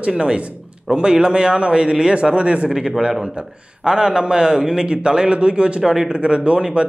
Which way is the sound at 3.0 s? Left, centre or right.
Centre.